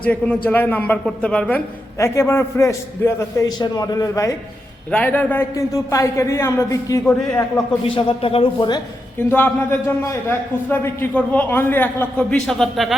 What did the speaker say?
যে কোনো জেলায় নাম্বার করতে পারবেন। একেবারে ফ্রেশ 2023-এর মডেলের bike. Rider bike কিন্তু পাইকারি আমরা বিক্রি করি 1,20,000 টাকার উপরে, কিন্তু আপনাদের জন্য এটা খুচরা বিক্রি করব অনলি 1,20,000 টাকা।